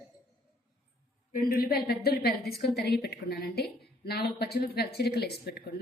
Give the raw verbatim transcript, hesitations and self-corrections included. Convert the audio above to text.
రెండు ఉల్లిపాయలు, పెద్ద ఉల్లిపాయలు తీసుకొని తరిగి పెట్టుకున్నానండి. నాలుగు పచ్చిమిరపకాయలు చిలికలు వేసి పెట్టుకున్నాను.